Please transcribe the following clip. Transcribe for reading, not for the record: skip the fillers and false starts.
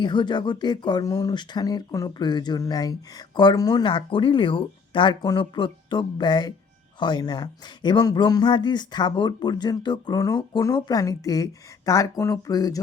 ইহজগতে কর্ম অনুষ্ঠানের কোনো প্রয়োজন নাই, কর্ম না করিলেও তার কোনো প্রত্যব্যয় হয় না এবং ব্রহ্মাদি স্থাবর পর্যন্ত কোনো কোনো প্রাণীতে তার কোনো প্রয়োজন।